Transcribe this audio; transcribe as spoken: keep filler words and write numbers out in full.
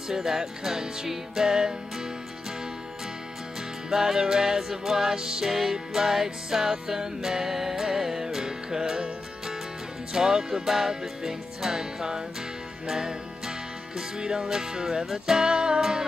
To that country bend by the reservoir shaped like South America, and talk about the things time can't mend, 'cause we don't live forever. Down.